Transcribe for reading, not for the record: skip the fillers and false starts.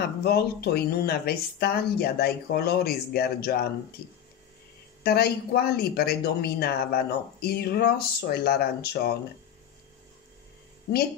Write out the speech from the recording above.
Avvolto in una vestaglia dai colori sgargianti, tra i quali predominavano il rosso e l'arancione. Mi è